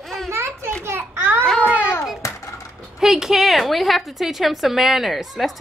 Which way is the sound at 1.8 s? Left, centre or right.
Left.